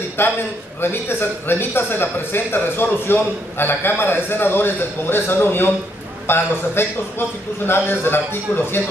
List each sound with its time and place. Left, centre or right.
0.2 s a man's voice: left